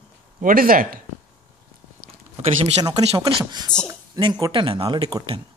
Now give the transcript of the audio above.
What is that? ఒక నిమిషం ఇషాన్, ఒక నిమిషం, ఒక నిమిషం. నేను కొట్టాను, నేను ఆల్రెడీ కొట్టాను.